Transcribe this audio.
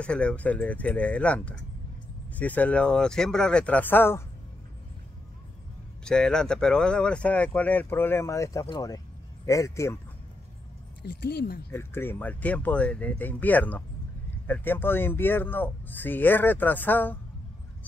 Se le adelanta. Si se lo siembra retrasado, se adelanta. Pero ahora sabe cuál es el problema de estas flores. Es el tiempo. El clima. El clima, el tiempo de invierno. El tiempo de invierno, si es retrasado,